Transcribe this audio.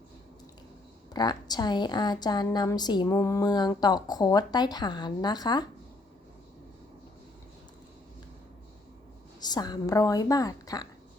พระชัยอาจารย์นำสี่มุมเมืองต่อโค้ดใต้ฐานนะคะ 300 บาทค่ะ